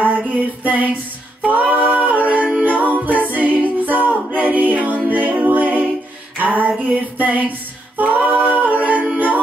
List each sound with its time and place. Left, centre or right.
0.3 s female singing: right
1.4 s music: right
4.3 s a capella: right
6.3 s female singing: right
8.0 s singing: right